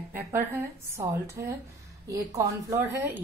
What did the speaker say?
Paper है, salt है, ये कॉर्नफ्लोर है।